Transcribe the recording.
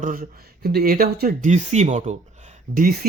কিন্তু এটা হচ্ছে DC motor. DC.